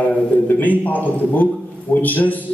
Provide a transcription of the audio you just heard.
The main part of the book would just